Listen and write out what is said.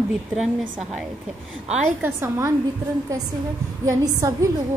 वितरण में सहायक है। आय का समान वितरण कैसे है? यानी सभी लोगों।